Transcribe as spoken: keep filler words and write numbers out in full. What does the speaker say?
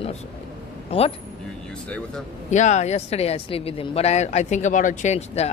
What? You you stay with him? Yeah, yesterday I sleep with him, but I, I think about a change. The